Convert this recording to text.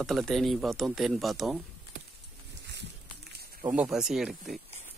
மரத்தில் தேனி பார்த்தோம், தேன் பார்த்தோம். ரொம்ப பசி எடுக்குது.